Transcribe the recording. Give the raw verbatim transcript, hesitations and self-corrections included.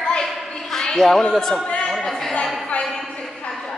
Like behind Yeah, I wanna get some- I wanna get some Like fighting to catch up.